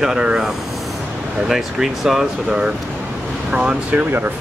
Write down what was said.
Got our nice green sauce with our prawns here. We got our